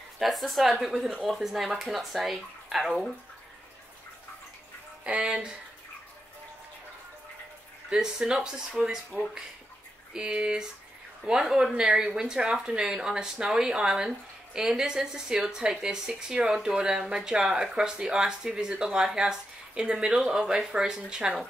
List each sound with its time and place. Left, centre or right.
0.2 s speech: centre
5.1 s speech: right
7.9 s speech: centre
10.1 s speech: centre